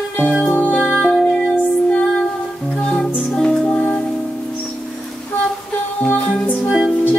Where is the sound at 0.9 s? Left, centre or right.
Centre.